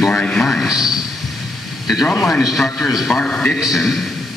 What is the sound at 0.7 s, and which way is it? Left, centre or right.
Speech, centre.